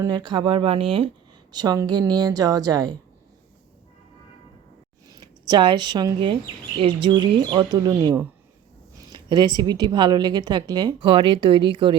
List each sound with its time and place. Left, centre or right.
0.0 s a woman's voice: centre
5.0 s speech: centre
9.0 s a sound: centre
9.6 s speech: centre